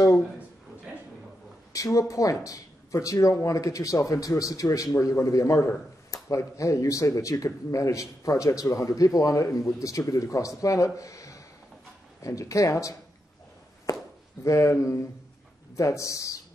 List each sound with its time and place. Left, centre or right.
1.7 s speech: left
13.9 s a sound: left
14.4 s speech: left